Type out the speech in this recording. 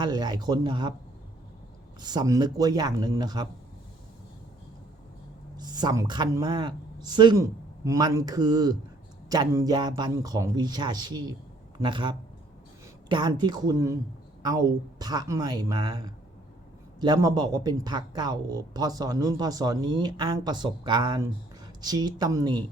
หลายๆคนนะครับ สำนึกไว้อย่างหนึ่งนะครับ สำคัญมาก ซึ่งมันคือ จรรยาบรรณของวิชาชีพนะครับ การที่คุณเอาพระใหม่มา แล้วมาบอกว่าเป็นพระเก่าพศนู้นพศนี้อ้างประสบการณ์ ชี้ตำหนิ